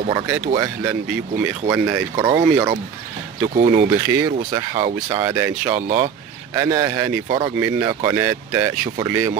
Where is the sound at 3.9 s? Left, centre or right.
Centre.